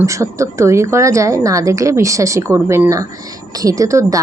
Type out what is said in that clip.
আমসত্ত্ব তৈরি করা যায় না দেখলে বিশ্বাসই করবেন না। খেতে তো।